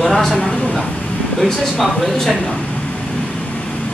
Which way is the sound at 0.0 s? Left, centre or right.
Centre.